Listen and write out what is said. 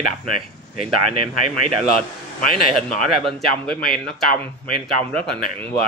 Đập này, hiện tại anh em thấy máy đã lên. Máy này hình mở ra bên trong cái men nó cong, men cong rất là nặng và.